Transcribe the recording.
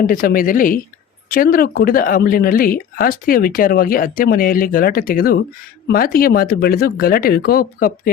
ಗಂಟೆ ಸಮಯದಲ್ಲಿ ಚಂದ್ರು ಕುಡಿದ ಅಮಲಿನಲ್ಲಿ ಆಸ್ತಿಯ ವಿಚಾರವಾಗಿ ಅತ್ತೆ ಮನೆಯಲ್ಲಿ ಗಲಾಟೆ ತೆಗೆದು ಮಾತಿಗೆ ಮಾತು ಬೆಳೆದು ಗಲಾಟೆ ವಿಕೋಪಕ್ಕೆ.